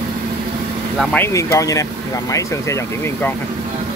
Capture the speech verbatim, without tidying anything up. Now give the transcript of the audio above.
Là máy nguyên con nha anh em, là máy sơn xe dòng chuyển nguyên con ha.